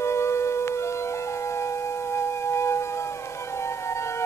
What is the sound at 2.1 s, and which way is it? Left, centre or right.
Music, left.